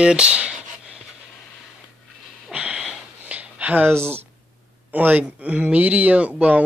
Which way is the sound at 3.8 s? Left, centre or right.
Right.